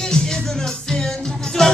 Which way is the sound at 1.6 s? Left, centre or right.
Centre.